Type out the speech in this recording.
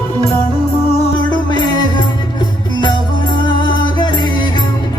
நடமாடும் மேகம் நவநாகரீகம்.